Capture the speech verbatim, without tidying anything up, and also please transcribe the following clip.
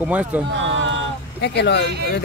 Como esto. Es que lo,